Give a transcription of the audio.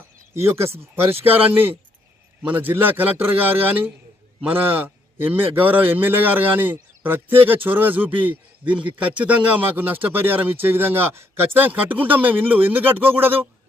ఈ యొక్క పరిష్కారాన్ని మన జిల్లా కలెక్టర్ గారు కానీ, మన గౌరవ ఎమ్మెల్యే గారు కానీ ప్రత్యేక చొరవ చూపి దీనికి ఖచ్చితంగా మాకు నష్టపరిహారం ఇచ్చే విధంగా ఖచ్చితంగా కట్టుకుంటాం మేము ఇల్లు. ఎందుకు కట్టుకోకూడదు?